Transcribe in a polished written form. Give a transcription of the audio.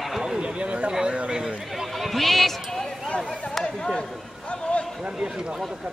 Luis. Gran via.